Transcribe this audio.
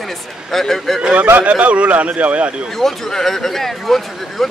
Ɛba roller no deɛ ɔyɛ adeɛ o. You want to.